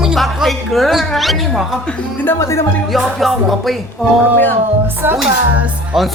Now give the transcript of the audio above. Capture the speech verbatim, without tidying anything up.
Takay girl. Uy, ano yung makap? Tingnan mo, tingnan mo, tingnan mo. Yakap-yakap ka pa eh. Ano ba yan? Oh, sapas. Ang